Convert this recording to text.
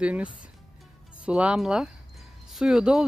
Gördüğünüz sulağımla suyu.